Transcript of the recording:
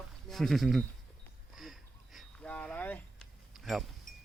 ยาอะไร ครับ